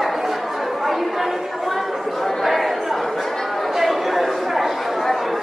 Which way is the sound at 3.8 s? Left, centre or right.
Centre.